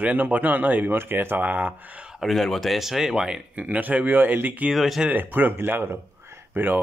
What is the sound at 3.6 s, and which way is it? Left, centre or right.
Speech, right.